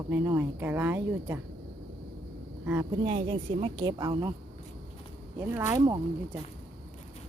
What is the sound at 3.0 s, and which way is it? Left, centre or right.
A woman's voice, right.